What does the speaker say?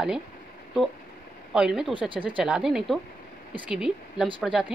डालें तो ऑयल में तो उसे अच्छे से चला दें, नहीं तो इसकी भी लम्स पड़ जाते हैं।